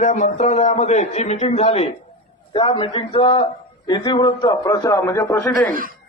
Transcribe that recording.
मंत्रालयामध्ये जी मिटिंग झाली त्या मिटिंगचं इतिवृत्त म्हणजे प्रोसिडिंग.